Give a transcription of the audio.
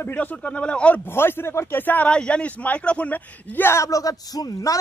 Video shoot करने वाले हैं और वॉइस रिकॉर्ड कैसे आ रहा है यानी इस माइक्रोफोन में, ये आप लोग सुनना।